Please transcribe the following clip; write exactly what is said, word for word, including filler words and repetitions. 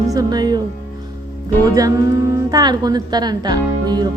ఉన్నాయో. రోజంతా ఆడుకొని ఇస్తారంట. వెయ్యి.